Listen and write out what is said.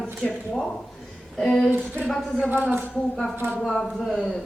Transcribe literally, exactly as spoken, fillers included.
Ciepło. Sprywatyzowana spółka wpadła w